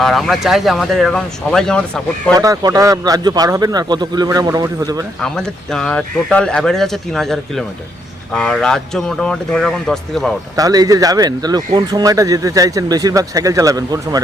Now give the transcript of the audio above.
আর আমরা চাই যে আমাদের এরকম সবাই যে আমাদের সাপোর্ট করে। কটা কটা রাজ্য পার হবেন আর কত কিলোমিটার মোটামুটি হতে পারে? আমাদের টোটাল অ্যাভারেজ আছে 3000 কিলোমিটার, আর রাজ্য মোটামুটি ধরে রাখুন 10 থেকে 12টা। তাহলে এই যে যাবেন, তাহলে কোন সময়টা যেতে চাইছেন? বেশিরভাগ সাইকেল চালাবেন কোন সময়টা?